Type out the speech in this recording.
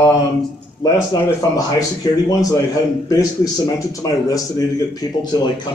Last night I found the high security ones that I had basically cemented to my wrist and needed to get people to like come.